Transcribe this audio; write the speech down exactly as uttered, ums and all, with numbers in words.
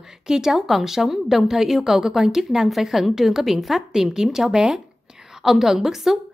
khi cháu còn sống, đồng thời yêu cầu cơ quan chức năng phải khẩn trương có biện pháp tìm kiếm cháu bé. Ông Thuận bức xúc.